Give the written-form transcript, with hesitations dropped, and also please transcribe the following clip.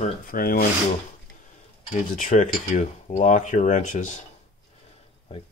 For anyone who needs a trick, if you lock your wrenches like